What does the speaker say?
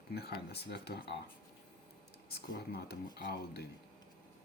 Нехай у нас вектор А з координатами А1.